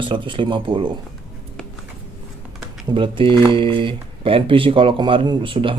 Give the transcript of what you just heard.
150. Berarti PNP sih kalau kemarin sudah.